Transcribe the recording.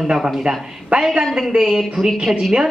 다고 합니다. 빨간 등대에 불이 켜지면.